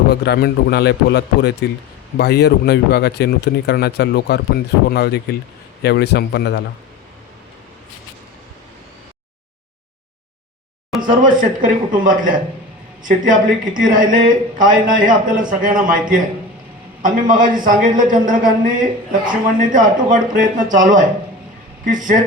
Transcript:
व ग्रामीण रुग्णालय पोलादपूर येथील बाह्य रुग्ण विभागाचे नूतनीकरणाचा लोकार्पण सोहळा देखील यावेळी संपन्न झाला. सर्व शेतकरी कुटुंबातले आहेत. शेती आपली किती राहिले, काय नाही, हे आपल्याला सगळ्यांना माहिती आहे. आम्ही मगाशी सांगितलं चंद्रकांतनी, लक्ष्मणनी, ते आटोकाट प्रयत्न चालू आहे की शेत.